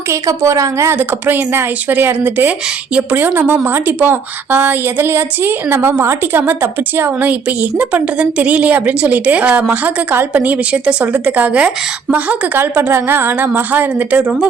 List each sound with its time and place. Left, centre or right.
0.1 s a woman's voice: right
0.9 s a woman's voice: right
7.2 s a woman's voice: right
12.5 s a woman's voice: right